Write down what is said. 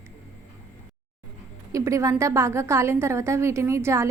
ఇప్పుడు ఇవంతా బాగా కాలిన తర్వాత వీటిని జాలి.